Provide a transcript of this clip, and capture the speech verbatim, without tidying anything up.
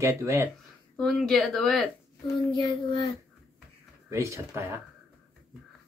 Get wet. Don't get wet. Don't get wet. Wet이 젖다야.